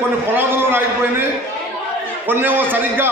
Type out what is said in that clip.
కొన్ని పునాదులు ఆగిపోయినాయి, కొన్నేమో సరిగ్గా.